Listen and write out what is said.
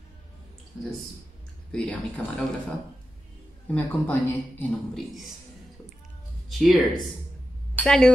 Entonces, pediré a mi camarógrafa que me acompañe en un brindis. Cheers. ¡Salud!